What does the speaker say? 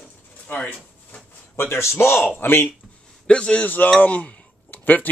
All right. But they're small. I mean, this is 15.